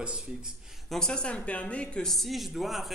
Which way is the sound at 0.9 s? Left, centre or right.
Centre.